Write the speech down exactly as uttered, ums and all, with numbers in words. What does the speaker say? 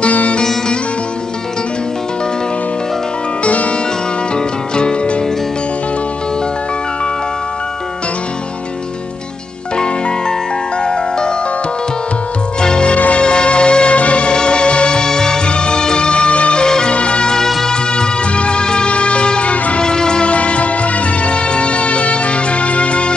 (no speech)